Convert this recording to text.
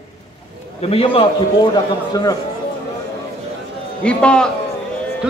Temeimba Kibur taküm Tsüngrem, iba